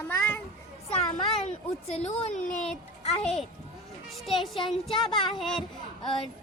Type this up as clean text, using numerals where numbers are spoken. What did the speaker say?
सामान उचलून नेत आहेत. स्टेशनच्या बाहेर.